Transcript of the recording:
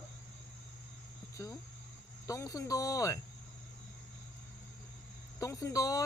어쭈? 똥순돌. 똥순돌.